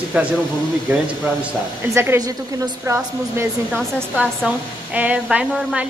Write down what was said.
E trazer um volume grande para o estado. Eles acreditam que nos próximos meses, então, essa situação vai normalizar.